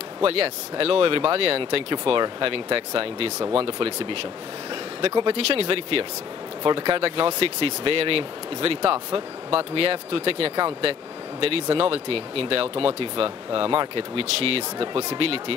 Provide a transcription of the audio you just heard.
Well, yes. Hello, everybody, and thank you for having Texa in this wonderful exhibition. The competition is very fierce. For the car diagnostics, it's very tough, but we have to take into account that there is a novelty in the automotive market, which is the possibility.